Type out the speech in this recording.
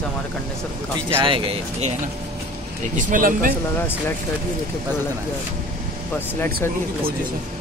हमारा कंडेंसर पीछे आएगा ये है ना, इसमें लंबे लगा सिलेक्ट कर दिए, देखिए पूरा लग गया, बस सिलेक्ट कर दिए। पोजीशन।